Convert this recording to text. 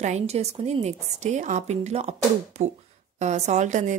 Grind చేసుకుని next day ఆ పిండిలో అప్పుడు ఉప్పు, సాల్ట్ అనేది.